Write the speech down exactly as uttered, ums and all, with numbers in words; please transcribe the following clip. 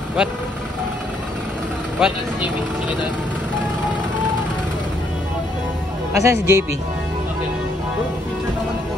What? What? Asan si J P?